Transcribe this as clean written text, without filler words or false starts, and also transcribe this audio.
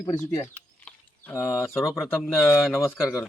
परिस्थिती आहे? सर्वप्रथम नमस्कार करतो.